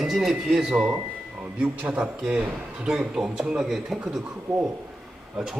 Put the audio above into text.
엔진에 비해서 미국차답게 부동액도 엄청나게 탱크도 크고.